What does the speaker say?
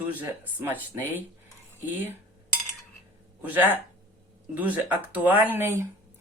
Дуже смачний і вже дуже актуальний.